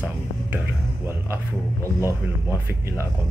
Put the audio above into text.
Saudara. Wal afu wallahul muwaffiq ila.